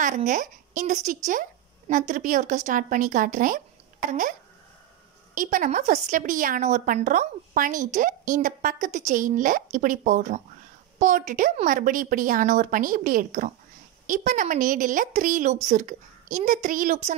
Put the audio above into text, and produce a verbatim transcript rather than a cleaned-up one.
பாருங்கள், இந்த ஸ்டிச்சை நான் திருப்பி ஒருக்கா ஸ்டார்ட் பண்ணி காட்டுறேன். பாருங்கள், இப்போ நம்ம ஃபஸ்ட்டில் இப்படி யான் ஓவர் பண்ணுறோம். பண்ணிவிட்டு இந்த பக்கத்து செயினில் இப்படி போடுறோம். போட்டுட்டு மறுபடியும் இப்படி யான் ஓவர் பண்ணி இப்படி எடுக்கிறோம். இப்போ நம்ம நீடில் த்ரீ லூப்ஸ் இருக்குது. இந்த த்ரீ லூப்ஸை